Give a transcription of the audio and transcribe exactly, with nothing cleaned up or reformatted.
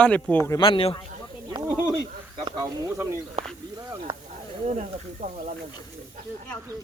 ได้ผูกให้มันอยู่ อุ้ยกับข้าวหมูซ้ำนี่ดีแล้วนี่ เออนั่นก็ถือกล้องมาแล้วนั่น ถือแก้วถือ